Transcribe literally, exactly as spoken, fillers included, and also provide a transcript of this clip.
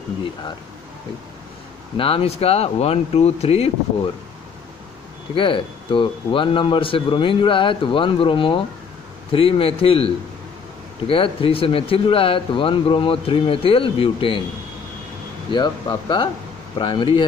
B R. नाम इसका one two three four, ठीक है। तो वन नंबर से ब्रोमीन जुड़ा है तो one bromo three methyl, ठीक है, थ्री से मेथिल जुड़ा है तो one bromo three methyl butane, यह आपका प्राइमरी है।